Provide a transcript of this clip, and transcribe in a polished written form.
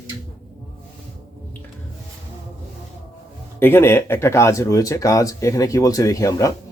এখানে একটা কাজ রয়েছে, কাজ এখানে কি বলছে দেখি আমরা।